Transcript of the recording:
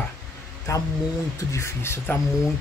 Tá muito difícil, tá muito.